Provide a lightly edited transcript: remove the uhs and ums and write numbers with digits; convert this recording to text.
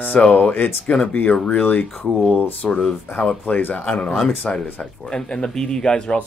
So it's going to be a really cool sort of how it plays out. I don't know. I'm excited as heck for it. And the BD guys are also